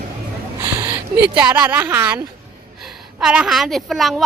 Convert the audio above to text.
นี่จ้าร้านอาหาร ร้านอาหารที่ฝรั่ง